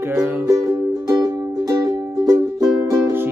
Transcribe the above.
Girl.